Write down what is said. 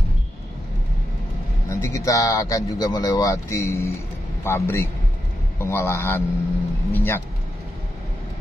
Nanti kita akan juga melewati pabrik pengolahan minyak.